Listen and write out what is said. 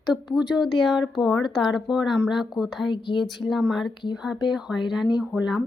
তো পুজো দেওয়ার পর তারপর আমরা কোথায় গিয়েছিলাম আর কিভাবে হয়রানি হলাম।